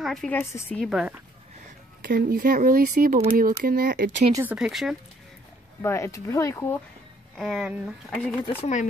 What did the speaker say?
Hard for you guys to see, but you can't really see, but when you look in there, it changes the picture. But it's really cool, and I should get this for my